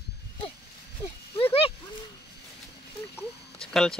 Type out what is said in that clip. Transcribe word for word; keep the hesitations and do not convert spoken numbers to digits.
Gue gue. Cekel.